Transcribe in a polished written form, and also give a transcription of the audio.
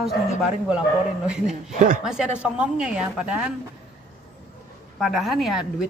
Harus nyebarin, gue laporin lo ini. Masih ada songongnya ya, padahal ya duit.